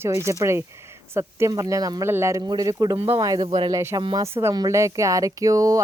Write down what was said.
ചോദിച്ചപ്പോഴേ സത്യം പറഞ്ഞാൽ നമ്മളെല്ലാവരും കൂടി ഒരു കുടുംബമായതുപോലെ അല്ലേ. ഷമ്മാസ് നമ്മളുടെയൊക്കെ ആരൊക്കെയോ.